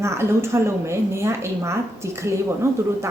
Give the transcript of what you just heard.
ငါအလုပ်ထွက်လုပ်မယ်၊နင်ကအိမ်မှာဒီကလေးပေါ့နော်သူတို့။